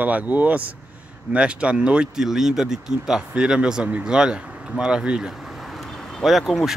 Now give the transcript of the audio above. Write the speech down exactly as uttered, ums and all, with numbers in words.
Alagoas, nesta noite linda de quinta-feira, meus amigos. Olha que maravilha. Olha como